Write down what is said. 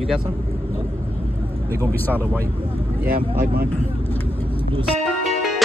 You got some? No. They're gonna be solid white. Yeah, I like mine.